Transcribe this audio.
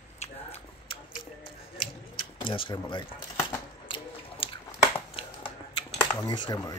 Ya, scrambled egg. Wangi scrambled egg.